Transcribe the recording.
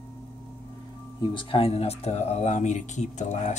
He was kind enough to allow me to keep the last